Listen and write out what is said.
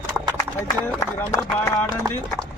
అయితే మీరందరూ బాగా ఆడండి.